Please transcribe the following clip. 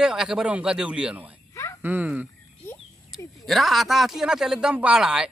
একেবারে অঙ্কা দেউলিয়া নয়। এরা আতাআতি না তেলের দাম বাড়ায়।